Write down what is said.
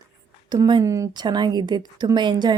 ತುಂಬ ಚೆನ್ನಾಗಿದೆ, ತುಂಬ ಎಂಜಾಯ್.